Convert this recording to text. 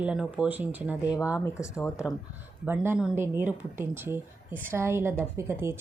పోషించిన దేవా, మీకు స్తోత్రం. బండ నుండి నీరు పుట్టించి ఇశ్రాయేలీయుల దప్పిక తీర్చిన.